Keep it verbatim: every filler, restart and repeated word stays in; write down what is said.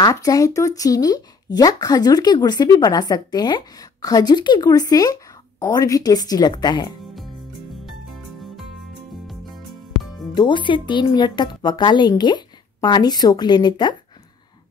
आप चाहे तो चीनी या खजूर के गुड़ से भी बना सकते हैं। खजूर के गुड़ से और भी टेस्टी लगता है। दो से तीन मिनट तक पका लेंगे, पानी सोख लेने तक।